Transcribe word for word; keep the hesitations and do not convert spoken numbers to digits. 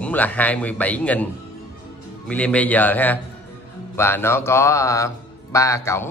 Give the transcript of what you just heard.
Cũng là hai mươi bảy nghìn mi li am pe giờ ha. Và nó có ba cổng.